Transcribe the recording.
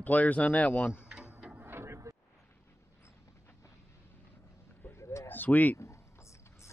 Players on that one. Sweet.